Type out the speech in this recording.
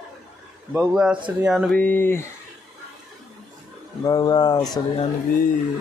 बउआ श्रीयानवी, बउआ श्रीयानवी।